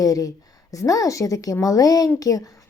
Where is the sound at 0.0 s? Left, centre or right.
Left.